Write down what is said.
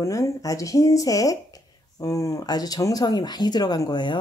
이거는 아주 흰색, 아주 정성이 많이 들어간 거예요.